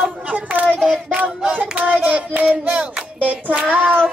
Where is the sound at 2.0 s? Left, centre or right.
Right.